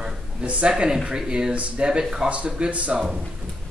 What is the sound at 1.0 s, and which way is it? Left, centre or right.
Speech, centre.